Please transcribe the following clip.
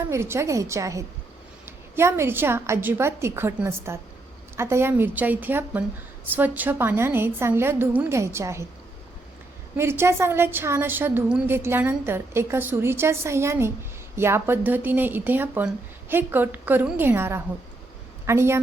मिरच्या घ्यायच्या आहेत. या मिरच्या अजिबात तिखट नसतात. आता या मिरच्या इथे आपण स्वच्छ पाण्याने चांगल्या धुवून घ्यायच्या आहेत. मिरच्या चांगल्या छान अशा धुवून घेतल्यानंतर एका सुरीच्या साह्याने या पद्धतीने इथे आपण हे कट करून घेणार आहोत. आणि या